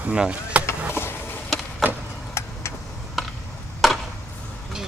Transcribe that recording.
No.